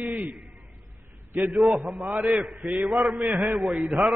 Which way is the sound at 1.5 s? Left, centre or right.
Centre.